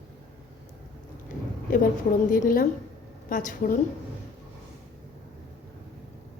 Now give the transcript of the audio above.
এবার ফোড়ন দিয়ে নিলাম, 5 ফোড়ন।